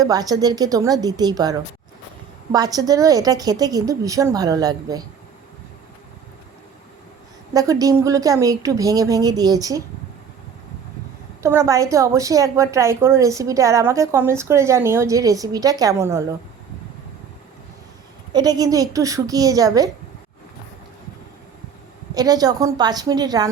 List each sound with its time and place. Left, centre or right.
0.0 s a woman's voice: centre
7.5 s a woman's voice: centre
11.4 s a woman's voice: centre
18.3 s a woman's voice: centre
22.1 s a woman's voice: centre